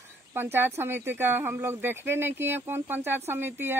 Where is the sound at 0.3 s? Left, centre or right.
Right.